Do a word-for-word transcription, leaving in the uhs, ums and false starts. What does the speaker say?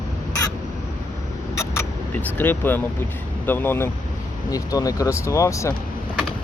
Підскрипує, мабуть, давно ним ніхто не користувався.